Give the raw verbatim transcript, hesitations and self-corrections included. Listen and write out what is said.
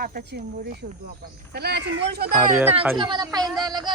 आता चिंबोरी शोधू आपण. चला, चिंबोरी शोधा. खाडी आहे, खाडी. मला फाईन द्यायला.